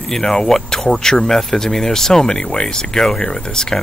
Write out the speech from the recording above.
You know, what torture methods. I mean, there's so many ways to go here with this kind